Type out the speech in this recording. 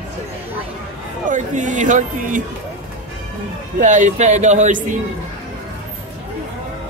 Horsey, horsey. Yeah, you petting the horsey.